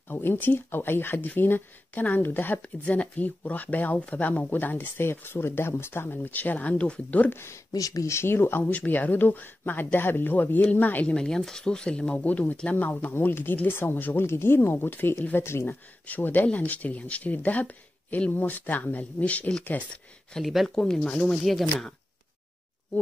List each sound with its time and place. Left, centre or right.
0.1 s speech: left
7.3 s speech: left
7.7 s speech: left
8.1 s speech: left
11.1 s speech: centre
20.3 s speech: centre